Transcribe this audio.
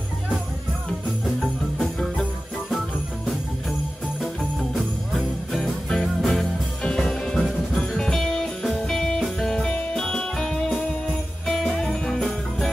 (no speech)